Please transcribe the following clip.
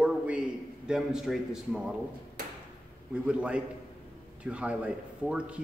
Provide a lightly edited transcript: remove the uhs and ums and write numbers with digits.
Before we demonstrate this model, we would like to highlight four key